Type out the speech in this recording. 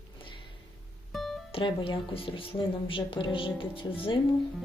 Треба якось рослинам вже пережити цю зиму.